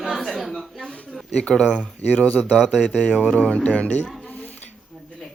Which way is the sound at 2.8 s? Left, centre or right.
Centre.